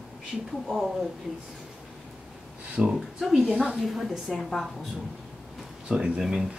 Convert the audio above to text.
She poop all over the place. So we dare not give her the sand bath also. So examine.